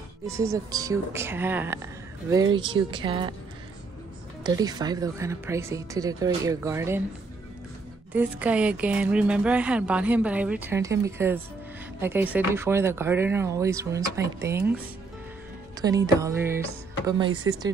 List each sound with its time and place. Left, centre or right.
0.3 s speech: centre
4.4 s speech: centre
8.1 s speech: centre
15.8 s speech: centre
17.3 s speech: right